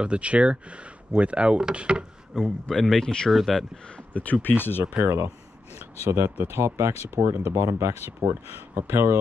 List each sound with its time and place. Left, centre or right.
0.0 s speech: centre
2.3 s speech: centre
3.3 s speech: centre
3.5 s speech: centre; by 4.8 s left
5.0 s speech: right